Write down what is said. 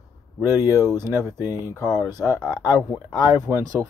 Radios and everything in cars. I've went so.